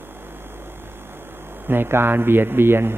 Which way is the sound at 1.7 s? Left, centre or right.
Right.